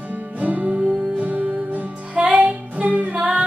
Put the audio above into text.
You take the night.